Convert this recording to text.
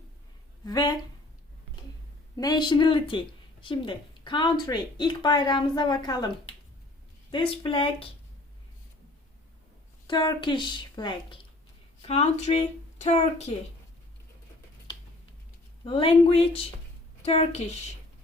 Ve nationality. Şimdi country, ilk bayrağımıza bakalım. This flag, Turkish flag. Country, Turkey. Language, Turkish.